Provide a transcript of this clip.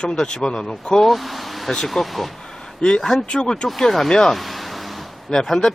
좀 더 집어넣어 놓고 다시 꺾고, 이 한쪽을 좁게 가면, 네, 반대.